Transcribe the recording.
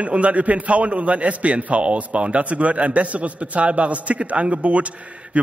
Unseren ÖPNV und unseren SPNV ausbauen. Dazu gehört ein besseres, bezahlbares Ticketangebot. Wir